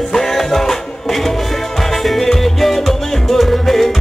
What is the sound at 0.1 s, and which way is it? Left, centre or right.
Music, centre.